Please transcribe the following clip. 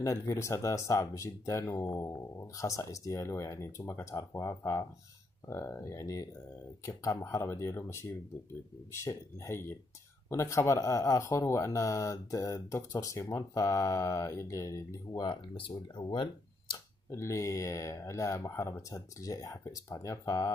الفيروس هذا صعب جدا والخصائص ديالو يعني نتوما كتعرفوها، ف يعني كيبقى المحاربة ديالو ماشي بالشيء الهين. هناك خبر آخر هو أن الدكتور سيمون اللي هو المسؤول الأول اللي على محاربة هذه الجائحة في إسبانيا.